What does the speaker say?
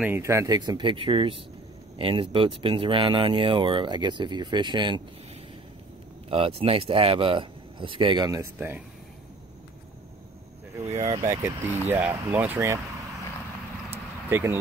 And you're trying to take some pictures and this boat spins around on you, or I guess if you're fishing, it's nice to have a skeg on this thing. So here we are back at the launch ramp, taking a